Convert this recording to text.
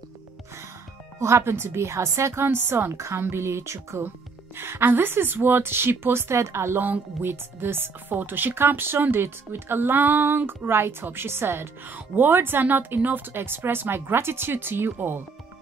who happened to be her second son, Kambilichukwu. And this is what she posted along with this photo. She captioned it with a long write-up. She said, "Words are not enough to express my gratitude to you all.